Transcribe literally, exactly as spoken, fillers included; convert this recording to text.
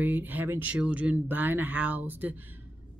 Having children, buying a house.